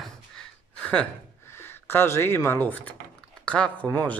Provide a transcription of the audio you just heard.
Kaže ima luft. Kako može?